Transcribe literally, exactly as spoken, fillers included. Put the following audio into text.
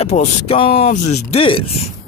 Type of scums is this?